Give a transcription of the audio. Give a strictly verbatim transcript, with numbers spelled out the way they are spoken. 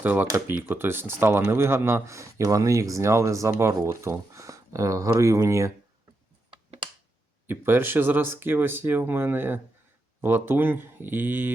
Стоїла копійку, тобто стала невигідна, і вони їх зняли з обороту. Е, Гривні. І перші зразки ось є у мене. Латунь і.